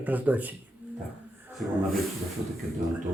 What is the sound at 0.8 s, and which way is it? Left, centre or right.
Music, centre.